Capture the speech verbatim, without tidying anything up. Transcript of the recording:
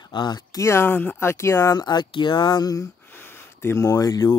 Океан, океан, океан, ты мой любимый.